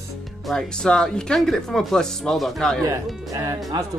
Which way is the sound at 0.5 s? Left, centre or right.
Centre.